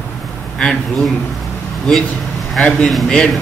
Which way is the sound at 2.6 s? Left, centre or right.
Centre.